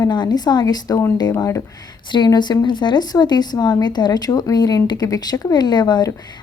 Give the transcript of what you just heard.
సాగిస్తూ ఉండేవాడు. శ్రీ నృసింహ సరస్వతి స్వామి తరచూ వీరింటికి భిక్షకు వెళ్ళేవారు.